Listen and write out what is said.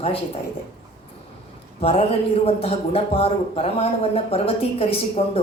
ಸುಭಾಷಿತ ಇದೆ. ಪರರಲ್ಲಿರುವಂತಹ ಪರಮಾಣುವನ್ನು ಪರ್ವತೀಕರಿಸಿಕೊಂಡು.